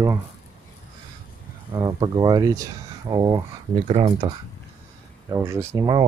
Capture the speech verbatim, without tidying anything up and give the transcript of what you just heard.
Поговорить о мигрантах. Я уже снимал.